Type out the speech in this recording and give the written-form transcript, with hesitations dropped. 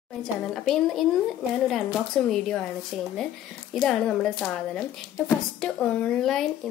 My channel. അപ്പോൾ ഇന്ന് ഞാനൊരു അൺബോക്സിങ് വീഡിയോ ആണ് ചെയ്യുന്നത്. ഇതാണ് നമ്മുടെ സാധനം. ഞാൻ ഫസ്റ്റ് ഓൺലൈൻ.